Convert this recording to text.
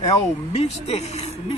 É o Mr.